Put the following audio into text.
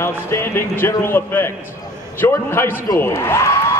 Outstanding General Effect, Jordan High School.